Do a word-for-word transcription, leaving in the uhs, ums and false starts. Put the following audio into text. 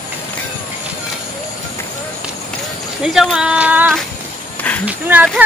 Nói chung à, chúng nào.